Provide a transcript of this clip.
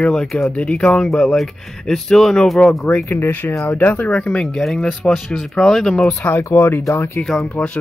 Like Diddy Kong, but like it's still in overall great condition. I would definitely recommend getting this plush because it's probably the most high quality Donkey Kong plush.